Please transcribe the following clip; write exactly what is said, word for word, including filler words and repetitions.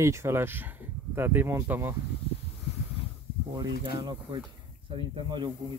Négy feles, tehát én mondtam a kollégának, hogy szerintem nagyobb gumit.